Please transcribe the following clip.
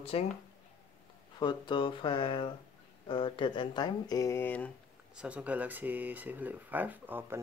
Watching photo file date and time in Samsung Galaxy Z Flip 5. Open.